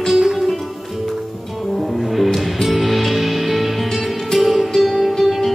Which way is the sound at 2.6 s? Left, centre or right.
Centre.